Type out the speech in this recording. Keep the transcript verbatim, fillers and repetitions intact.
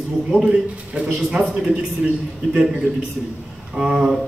Двух модулей, это шестнадцать мегапикселей и пять мегапикселей.